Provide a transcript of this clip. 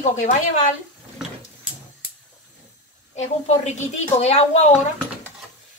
Lo que va a llevar es un porriquitico de agua ahora.